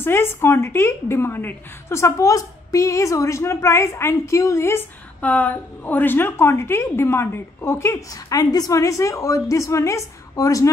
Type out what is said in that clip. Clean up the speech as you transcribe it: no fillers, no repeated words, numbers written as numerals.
Is quantity demanded. So suppose P is original price and Q is original quantity demanded. Okay, and this one is original.